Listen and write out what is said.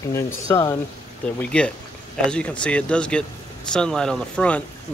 Afternoon sun that we get. As you can see, it does get sunlight on the front.